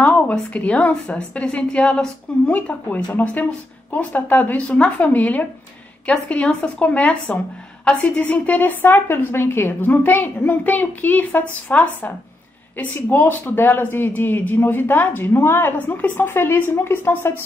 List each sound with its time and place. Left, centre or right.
0.0 s a woman's voice: centre
2.5 s a woman's voice: left